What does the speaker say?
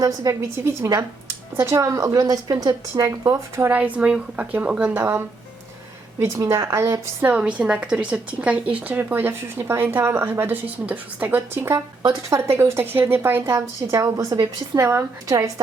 Sobie, jak widzicie, Wiedźmina. Zaczęłam oglądać piąty odcinek, bo wczoraj z moim chłopakiem oglądałam Wiedźmina, ale przysnęło mi się na którychś odcinkach i szczerze powiedziawszy już nie pamiętałam, a chyba doszliśmy do szóstego odcinka. Od czwartego już tak średnio pamiętałam, co się działo, bo sobie przysnęłam. Wczoraj wstałam.